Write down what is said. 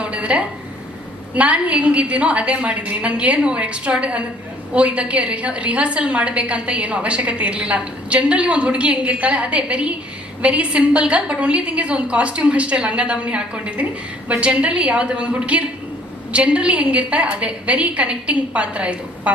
ನೋಡಿದ್ರೆ ನಾನು ಹೆಂಗಿದ್ದೀನೋ ಅದೇ ಮಾಡಿದ್ದೀನಿ. ನನಗೇನು ಎಕ್ಸ್ಟ್ರಾ, ಓ ಇದಕ್ಕೆ ರಿಹರ್ಸಲ್ ಮಾಡಬೇಕಂತ ಏನು ಅವಶ್ಯಕತೆ ಇರಲಿಲ್ಲ. ಜನರಲಿ ಒಂದು ಹುಡುಗಿ ಹೆಂಗಿರ್ತಾಳೆ ಅದೇ, very very simple girl, but only thing is ಒಂದು ಕಾಸ್ಟ್ಯೂಮ್ ಅಷ್ಟೇ, ಲಂಗ ದಾವಣಿ ಹಾಕೊಂಡಿದ್ದೀನಿ. ಬಟ್ ಜನರಲಿ ಯಾವ್ದು ಒಂದು ಹುಡುಗಿ ಜನರಲಿ ಹೆಂಗಿರ್ತಾರೆ ಅದೇ, ವೆರಿ ಕನೆಕ್ಟಿಂಗ್ ಪಾತ್ರ ಇದು.